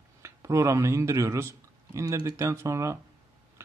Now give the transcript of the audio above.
Programını indiriyoruz. İndirdikten sonra.